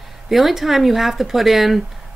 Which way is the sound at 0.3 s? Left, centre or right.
Centre.